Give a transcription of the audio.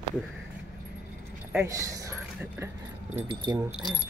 Es. Ini bikin.